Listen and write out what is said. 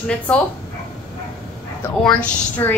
Schnitzel, the orange string.